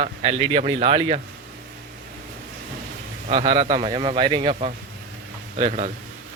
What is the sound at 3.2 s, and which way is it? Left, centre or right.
Speech, right.